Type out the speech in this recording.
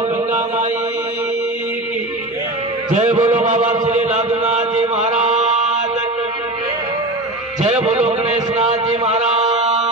गंगा माई की जय। बोलो बाबा श्री लादूनाथ जी महाराज की जय। बोलो गणेशनाथ जी महाराज।